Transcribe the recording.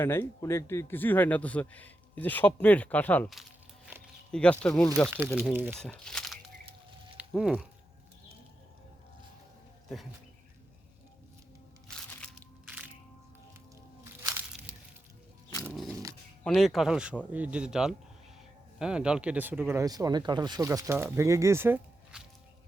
নাই, কোনো একটি কিছুই হয় না। অথচ এই যে স্বপ্নের কাঁঠাল, এই গাছটার মূল গাছটা এটা ভেঙে গেছে। দেখেন, অনেক কাঁঠাল সহ এই যে ডাল, হ্যাঁ, ডাল কেটে ছোটো করা হয়েছে, অনেক কাঁঠাল সহ গাছটা ভেঙে গিয়েছে।